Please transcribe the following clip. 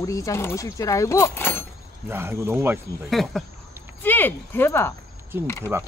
우리 이장님 오실 줄 알고. 야, 이거 너무 맛있습니다, 이거. 찐! 대박! 찐 대박.